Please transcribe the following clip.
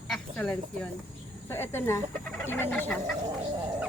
Excellence yun. So, eto na. Tingnan niyo siya.